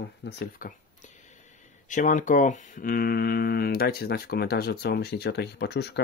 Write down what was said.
Na Sylwka. Siemanko, dajcie znać w komentarzu, co myślicie o takich paczuszkach.